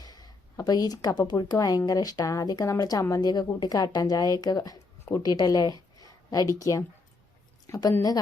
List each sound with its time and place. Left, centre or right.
0.0 s a sound: left
1.3 s speech: left
3.2 s speech: left